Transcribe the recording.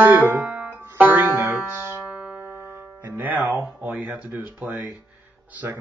2, 3 notes. And now all you have to do is play second.